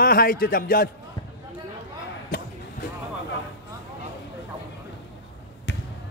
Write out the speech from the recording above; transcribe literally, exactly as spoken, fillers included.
Hay cho Trầm Vinh.